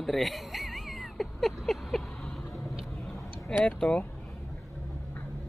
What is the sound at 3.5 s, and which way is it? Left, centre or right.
Speech, centre.